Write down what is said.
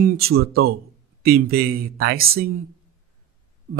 Chùa Tổ tìm về tái sinh.